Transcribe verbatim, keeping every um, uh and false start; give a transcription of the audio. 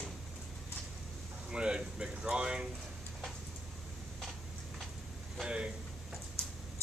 I'm gonna make a drawing. Okay.